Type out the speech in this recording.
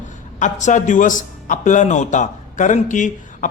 आजचा दिवस आपला नव्हता, कारण की.